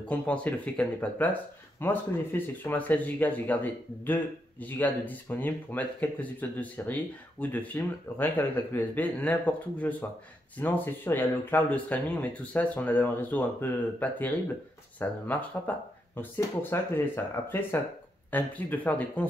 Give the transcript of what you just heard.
Compenser le fait qu'elle n'ait pas de place. Moi, ce que j'ai fait, c'est que sur ma 7 Go, j'ai gardé 2 Go de disponible pour mettre quelques épisodes de séries ou de films, rien qu'avec la clé USB, n'importe où que je sois. Sinon, c'est sûr, il y a le cloud, le streaming, mais tout ça, si on a un réseau un peu pas terrible, ça ne marchera pas. Donc c'est pour ça que j'ai ça. Après, ça implique de faire des